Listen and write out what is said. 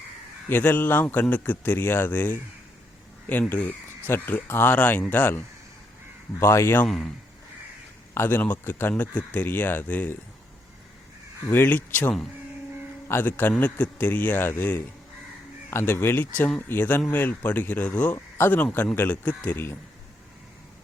எதெல்லாம் கண்ணுக்கு தெரியாது என்று சற்று ஆராய்ந்தால், பயம் அது நமக்கு கண்ணுக்கு தெரியாது. வெளிச்சம் அது கண்ணுக்கு தெரியாது. அந்த வெளிச்சம் எதன் மேல் படுகிறதோ அது நம் கண்களுக்கு தெரியும்.